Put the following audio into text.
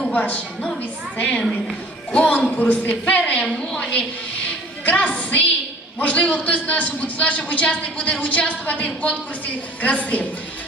Ваші нові сцени, конкурси, перемоги, краси. Можливо, хтось з наших учасників буде участвувати в конкурсі краси.